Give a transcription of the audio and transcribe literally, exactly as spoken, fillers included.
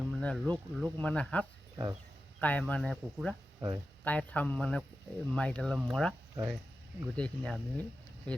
মানে লোক লোক মানে সাঁচ, হয়। কাই মানে কুকুৰা, হয়। কাই থাম মানে মাৰিডালে মৰা। হয়। গোটেইখিনি আমি। সেই।